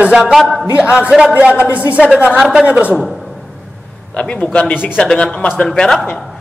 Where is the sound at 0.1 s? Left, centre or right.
Centre.